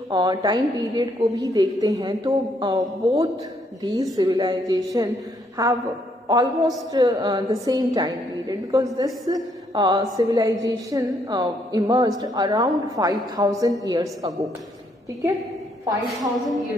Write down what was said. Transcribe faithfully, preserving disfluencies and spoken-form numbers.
Time period को भी देखते हैं तो both these civilization have almost uh, the same time period, because this uh, civilization uh, emerged around five thousand years ago. ठीक है, five thousand years.